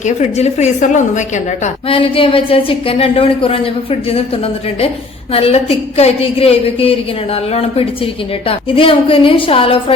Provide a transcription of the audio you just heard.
ഫ്രിഡ്ജിൽ ഫ്രീസറിലൊന്നും വെക്കണ്ട കേട്ടോ. മാരിനേറ്റ് ചെയ്യാൻ വെച്ച ചിക്കൻ 2 മണിക്കൂർ കഴിഞ്ഞപ്പോൾ ഫ്രിഡ്ജിൽ നിർത്തുകൊണ്ടുവന്നിട്ടുണ്ട്. നല്ല തിക്കായിട്ട് ഈ ഗ്രേവി ഒക്കെ ഇരിക്കുന്നുണ്ട്, നല്ലോണം പിടിച്ചിരിക്കുന്നുണ്ട് കേട്ടോ. ഇത് നമുക്ക് ഇനി ഷാലോ ഫ്രൈ